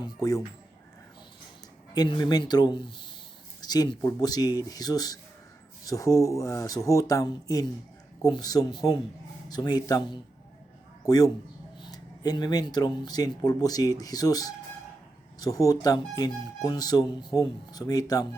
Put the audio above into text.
Kuyum. In mementrum sin pulbusi Jesus suhutam in kumsumhum sumitam kuyum. In mementrum sin pulbusi Jesus suhutam in kunsum hum sumitam.